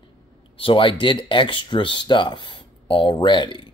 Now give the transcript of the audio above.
So I did extra stuff already.